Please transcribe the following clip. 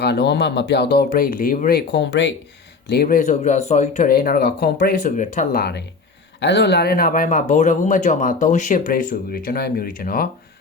လုံးဝမပြောက်တော့ break 4 break ခွန် break 4 break ဆိုပြီးတော့ sorry ထွက်တယ်။နောက်တော့ခွန် break ဆိုပြီးတော့ထပ်လာတယ်။အဲဆိုလာတဲ့နောက်ပိုင်းမှာဗုဒ္ဓဘူးမကြော်မှာ38 break ဆိုပြီးတော့ကျွန်တော်ရဲ့မျိုးတွေကျွန်တော်